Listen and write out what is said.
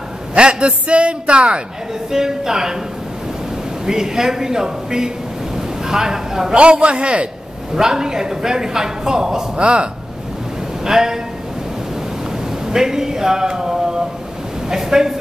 At the same time. At the same time, we having a big high overhead, running at a very high cost, and many expenses.